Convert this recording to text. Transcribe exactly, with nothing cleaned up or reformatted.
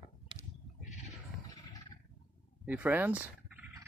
Hey friends.